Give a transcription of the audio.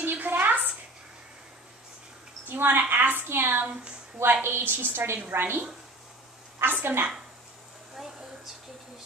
You could ask? Do you want to ask him what age he started running? Ask him that. What age did you